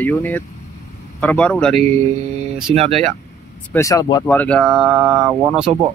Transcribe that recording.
Unit terbaru dari Sinarjaya, spesial buat warga Wonosobo.